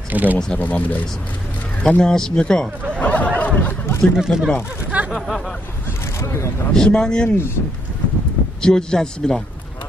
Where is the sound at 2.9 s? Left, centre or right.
Left.